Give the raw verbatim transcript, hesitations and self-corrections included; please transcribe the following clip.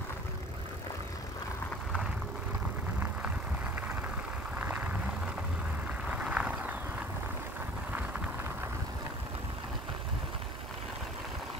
(no speech)